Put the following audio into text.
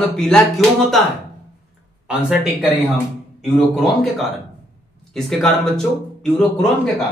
पीला क्यों होता है? आंसर टिक करेंगे हम, यूरोक्रोम के कारण। किसके कारण बच्चों? यूरोक्रोम के कारण।